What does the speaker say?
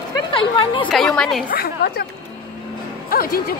Tadi kayu manis. Kayu manis. Macam oh, ginger.